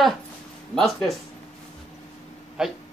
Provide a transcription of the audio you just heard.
マスクです。はい。